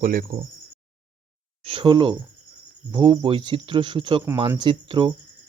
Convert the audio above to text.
লেখো। 16, ভূবৈচিত্র্যসূচক মানচিত্র।